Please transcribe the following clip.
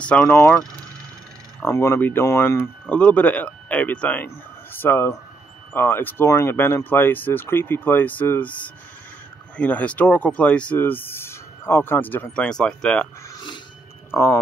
Sonar. I'm going to be doing a little bit of everything. So, exploring abandoned places, creepy places, you know, historical places, all kinds of different things like that.